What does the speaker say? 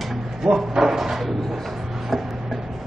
Во.